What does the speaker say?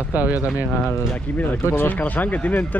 Adaptado ya también al Y aquí mira el equipo de los Carsán, que tienen